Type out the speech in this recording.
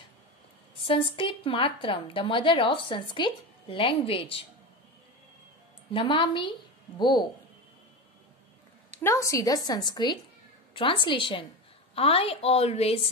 Sanskrit Matram, the mother of Sanskrit language. Namami Bo. Now see the Sanskrit translation. I always